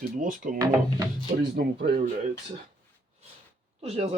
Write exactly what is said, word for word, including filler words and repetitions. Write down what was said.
Під воском воно по-різному проявляється. Тож я зараз.